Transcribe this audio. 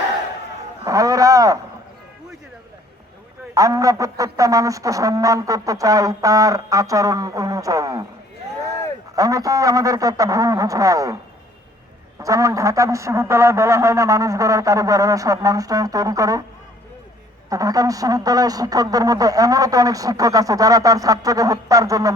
ভাইয়েরা, আমরা প্রত্যেকটা মানুষকে সম্মান করতে চাই তার আচরণ অনুযায়ী। অনেকেই আমাদেরকে একটা ভুল বুঝায়, যেমন ঢাকা বিশ্ববিদ্যালয় বলা হয় না মানুষ গড়ার কারিগর, এরা সব মানুষ টানুষ তৈরি করে। তো ঢাকা বিশ্ববিদ্যালয়ের শিক্ষকদের মধ্যে এমনও তো অনেক শিক্ষক আছে যারা তার ছাত্রকে হত্যার জন্য।